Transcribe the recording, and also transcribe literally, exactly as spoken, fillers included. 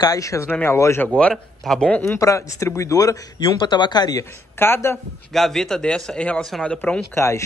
Caixas na minha loja agora, tá bom? Um para distribuidora e um para tabacaria. Cada gaveta dessa é relacionada para um caixa.